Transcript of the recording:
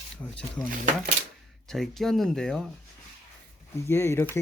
죄송합니다. 자, 이 끼웠는데요. 이게 이렇게.